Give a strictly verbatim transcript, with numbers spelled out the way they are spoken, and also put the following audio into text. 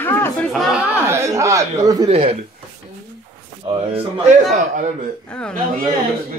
Hot, but it's not hot. It's hot. Let me feel the head. Uh, it's, it's hot a little bit. I don't know. A little bit.